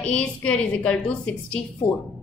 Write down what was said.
A square is equal to 64.